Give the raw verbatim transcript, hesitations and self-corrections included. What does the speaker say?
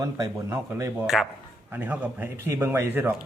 มันไปบนเฮาก็เลยบ่ ครับ อันนี้เฮากับให้ FC เบิ่งไว้ซื่อดอก